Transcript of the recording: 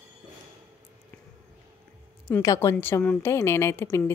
ఇంకా కొంచెం ఉంటే నేనైతే పిండి.